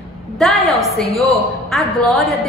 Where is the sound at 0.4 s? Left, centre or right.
Centre.